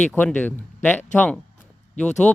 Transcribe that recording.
คนเดิม และช่อง YouTube.